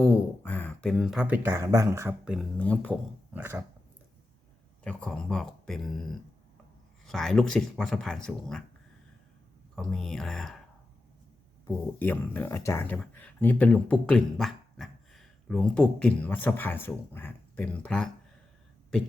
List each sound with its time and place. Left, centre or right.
0.0 s speech: centre
3.3 s dog: centre
4.8 s speech: centre
9.7 s speech: centre
11.9 s speech: centre